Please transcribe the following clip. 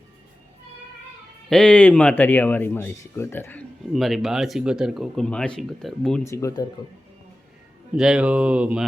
હે મા તરિયાવાળી મારી સિકોતર, મારી બાળ સિકોતર કહું કે મા સિકોતર, બૂન સિકોતર કહું. જય હો મા.